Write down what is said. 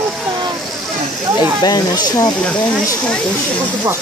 Ik ben een schaap, ik ben een schaap.